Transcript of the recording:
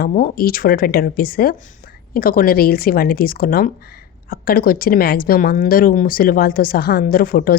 Each photo 20 rupees. ఇంకా కొన్ని reels ఇవన్నీ తీసుకున్నాం. అక్కడికి వచ్చిన మ్యాక్సిమం అందరూ ముసలి వాళ్ళతో సహా అందరూ ఫొటోస్.